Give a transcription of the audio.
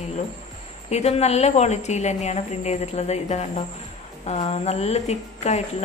ഉള്ളൂ. ഇതും നല്ല ക്വാളിറ്റിയിൽ തന്നെയാണ് പ്രിന്റ് ചെയ്തിട്ടുള്ളത്. ഇത് കണ്ടോ, നല്ല തിക്കായിട്ടുള്ള.